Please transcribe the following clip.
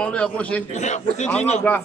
Àwọn ló yẹ kó ṣe. Àwọn ọ̀gá.